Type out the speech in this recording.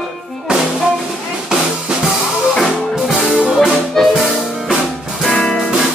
(no speech)